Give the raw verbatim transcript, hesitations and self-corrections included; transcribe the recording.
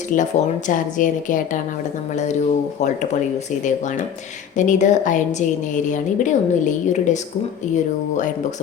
Phone charge ചെയ്യാനൊക്കെ ആയിട്ടാണ് അവിടെ നമ്മളൊരു ഹോൾഡർ പോലെ യൂസ് ചെയ്തേക്കുവാണ്. Then ഇത് അയൺ ചെയ്യുന്ന ഏരിയ ആണ്. ഇവിടെ ഒന്നുമില്ല, ഈ ഒരു ഡെസ്കും ഈ ഒരു അയൺ ബോക്സും.